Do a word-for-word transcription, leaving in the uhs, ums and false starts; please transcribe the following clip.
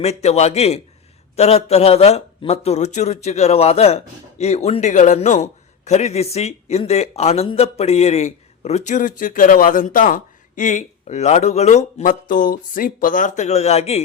ನೈವೇದ್ಯವಾಗಿ ತರಹ ತರಹದ ಮತ್ತು ರುಚಿ ರುಚಿಕರವಾದ ಈ ಉಂಡಿಗಳನ್ನು ಖರೀದಿಸಿ ಇಂದೇ ಆನಂದ ಪಡೆಯಿರಿ. ರುಚಿ ರುಚಿಕರವಾದಂಥ ಈ ಲಾಡುಗಳು ಮತ್ತು ಸಿಹಿ ಪದಾರ್ಥಗಳಿಗಾಗಿ.